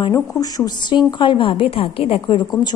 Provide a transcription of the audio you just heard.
খুব সুশৃঙ্খলভাবে থাকে। দেখো এরকম।